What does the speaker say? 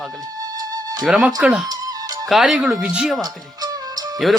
ಇವರ ಮಕ್ಕಳ ಕಾರ್ಯಗಳು ವಿಜಯವಾಗಲಿ. ಇವರ.